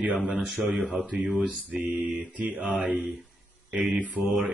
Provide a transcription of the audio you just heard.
I'm going to show you how to use the TI-84,